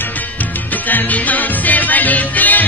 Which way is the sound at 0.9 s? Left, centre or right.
Left.